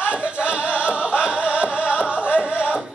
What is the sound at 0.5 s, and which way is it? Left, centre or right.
Music, right.